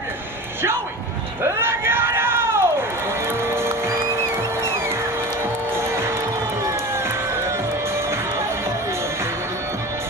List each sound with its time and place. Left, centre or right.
1.4 s speech: right
3.3 s music: right